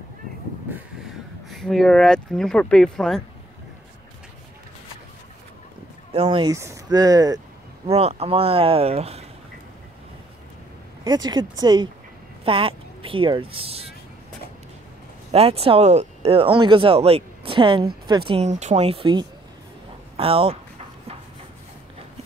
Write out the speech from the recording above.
We are at the Newport Bayfront. I'm on a, I guess you could say, fat piers. That's how it only goes out like 10, 15, 20 feet out.